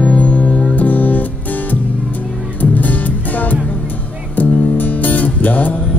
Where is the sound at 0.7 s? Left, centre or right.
Left.